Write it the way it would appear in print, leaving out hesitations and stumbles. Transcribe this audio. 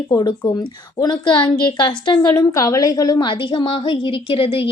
கொடுக்கும். உனக்கு அங்கே கஷ்டங்களும் கவலைகளும் அதிகமாக இருக்கிறது.